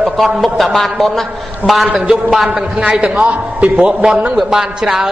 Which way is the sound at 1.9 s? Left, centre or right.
Right.